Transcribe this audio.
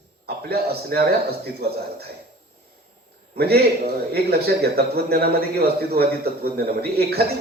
आपल्या असणाऱ्या अस्तित्वाचा अर्थ आहे. म्हणजे एक लक्षात घ्या, तत्वज्ञानामध्ये किंवा अस्तित्ववादी तत्वज्ञानामध्ये एखादी